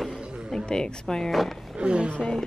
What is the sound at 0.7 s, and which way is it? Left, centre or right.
Speech, centre.